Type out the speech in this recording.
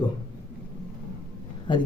అది.